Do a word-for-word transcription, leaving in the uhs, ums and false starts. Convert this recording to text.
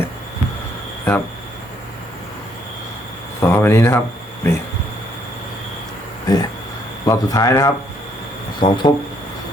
นะครับ สอดเข้าไปนี้นะครับนี่ นี่ รอบสุดท้ายนะครับ สองทบ